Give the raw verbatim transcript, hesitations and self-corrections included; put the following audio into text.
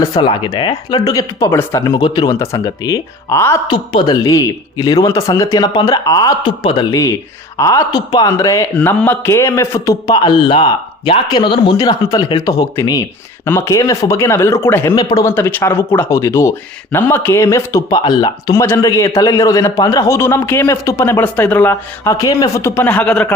ಬಳಸಲಾಗಿದೆ. ಲಡ್ಡುಗೆ ತುಪ್ಪ ಬಳಸ್ತಾರೆ, ನಿಮಗೆ ಗೊತ್ತಿರುವಂಥ ಸಂಗತಿ. ಆ ತುಪ್ಪದಲ್ಲಿ ಇಲ್ಲಿರುವಂಥ ಸಂಗತಿ ಏನಪ್ಪಾ ಅಂದ್ರೆ, ಆ ತುಪ್ಪದಲ್ಲಿ, ಆ ತುಪ್ಪ ಅಂದ್ರೆ ನಮ್ಮ K M F ತುಪ್ಪ ಅಲ್ಲ. ಯಾಕೆ ಅನ್ನೋದನ್ನು ಮುಂದಿನ ಹಂತದಲ್ಲಿ ಹೇಳ್ತಾ ಹೋಗ್ತೀನಿ. ನಮ್ಮ K M F ಬಗ್ಗೆ ನಾವೆಲ್ಲರೂ ಕೂಡ ಹೆಮ್ಮೆ ಪಡುವಂಥ ವಿಚಾರವೂ ಕೂಡ ಹೌದಿದು. ನಮ್ಮ K M F ತುಪ್ಪ ಅಲ್ಲ. ತುಂಬ ಜನರಿಗೆ ತಲೆಯಲ್ಲಿರೋದೇನಪ್ಪಾ ಅಂದ್ರೆ, ಹೌದು, ನಮ್ಮ K M F ತುಪ್ಪನೇ ಬಳಸ್ತಾ ಇದ್ರಲ್ಲ, ಆ K M F ತುಪ್ಪನೇ ಹಾಗಾದ್ರೆ.